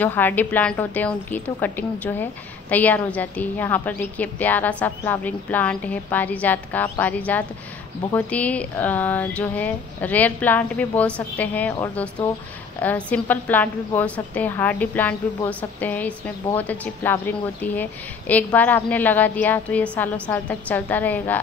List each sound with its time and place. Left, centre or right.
0.0 s a woman's voice: centre